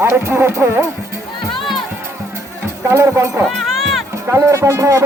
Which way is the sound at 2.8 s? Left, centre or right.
Right.